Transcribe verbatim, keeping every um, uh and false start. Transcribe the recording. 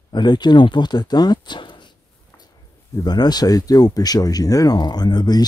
à laquelle on porte atteinte, et ben là, ça a été au péché originel en, en obéissant.